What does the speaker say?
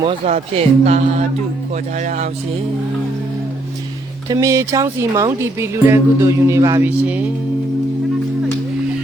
မောစွာဖြင့်သာဓုခေါ်ကြရအောင်ရှင်။ထမေချောင်းစီမောင်းတီပီလူတန်းကုသိုလ်ယူနေပါပြီရှင်။